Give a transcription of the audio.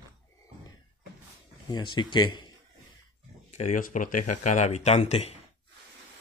Y así que Dios proteja a cada habitante.